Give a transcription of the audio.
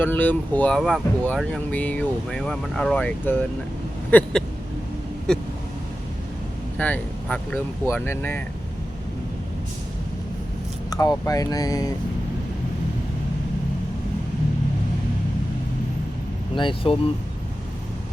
จนลืมผัวว่าผัวยังมีอยู่ไหมว่ามันอร่อยเกินน่ะ ใช่ผักลืมผัวแน่ๆ เข้าไปในซุ้ม